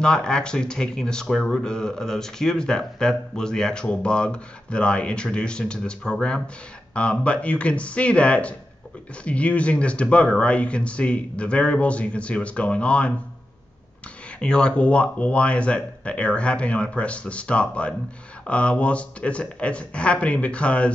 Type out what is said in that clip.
Not actually taking the square root of those cubes. That was the actual bug that I introduced into this program. But you can see that using this debugger, right? You can see the variables and you can see what's going on. And you're like, well, why is that error happening? I'm going to press the stop button. Well, it's happening because